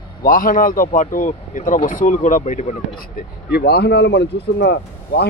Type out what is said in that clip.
వాహనాలతో పాటు ఇతర వస్తువులు కూడా బయటపడిన పరిస్థితి. ఈ వాహనాలు మనం చూస్తున్న వాహన.